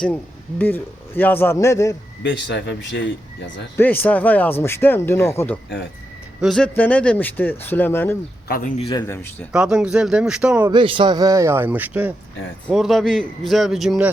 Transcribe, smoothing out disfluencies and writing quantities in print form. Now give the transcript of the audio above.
Bir yazar nedir? 5 sayfa bir şey yazar. 5 sayfa yazmış değil mi? Dün okuduk. Evet. Özetle ne demişti Süleyman'ım? Kadın güzel demişti. Kadın güzel demişti ama 5 sayfaya yaymıştı. Evet. Orada bir güzel bir cümle.